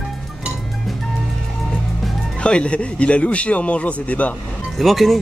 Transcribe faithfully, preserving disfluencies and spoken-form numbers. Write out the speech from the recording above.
Oh, il a, il a louché en mangeant ses débats. C'est bon, Kenny?